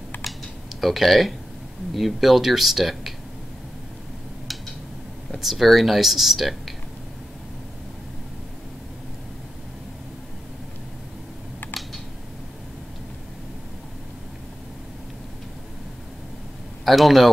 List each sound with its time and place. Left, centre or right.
0.1 s typing: left
0.7 s speech: centre
5.3 s speech: centre
16.8 s a man's voice: centre